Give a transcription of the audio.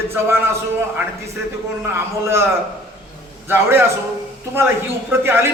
चव्हाण असो आणि तिसरे ते कोण अमोल जावडे असो, तुम्हाला ही उपरती आली.